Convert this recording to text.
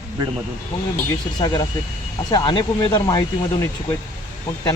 बीडमधून, मग योगेश क्षीरसागर असतील, असे अनेक उमेदवार महायुतीमधून इच्छुक आहेत. मग त्यांना.